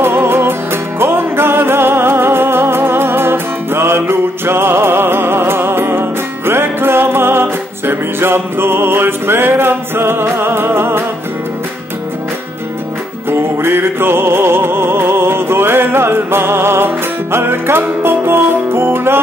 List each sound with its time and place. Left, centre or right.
0.0 s music: right
13.3 s music: right